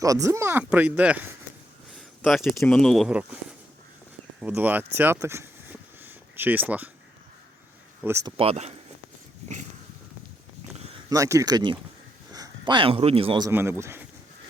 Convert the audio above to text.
От зима прийде так, як і минулого року. В 20-х числах листопада. На кілька днів. Паєм в грудні знову зими не буде.